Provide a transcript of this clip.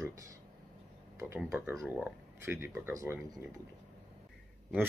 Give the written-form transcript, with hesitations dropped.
Потом покажу вам. Феде пока звонить не буду. Ну.